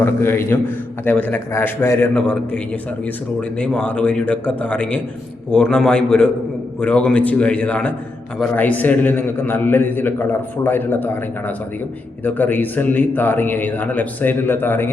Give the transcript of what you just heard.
Work കഴിഞ്ഞു. അതേപോലെ തന്നെ ക്രാഷ് ബാരിയറിന്റെ വർക്ക് കഴിഞ്ഞു. സർവീസ് റോഡിന്റെയും 6 വരിയുടെ ഒക്കെ താറിങ് പൂർണ്ണമായും പുരോഗമിച്ചു കഴിഞ്ഞതാണ്. അപ്പോൾ റൈറ്റ് സൈഡിൽ നിങ്ങൾക്ക് നല്ല രീതിയിൽ കളർഫുള്ളായിട്ടുള്ള താറിങ് കാണാൻ സാധിക്കും. ഇതൊക്കെ റീസെന്റ്ലി താറിങ് കഴിഞ്ഞതാണ്. ലെഫ്റ്റ് സൈഡിലുള്ള താറിങ്.